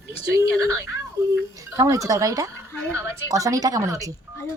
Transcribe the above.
কেমন হয়েছে তরকারিটা? কষানিটা কেমন হয়েছে?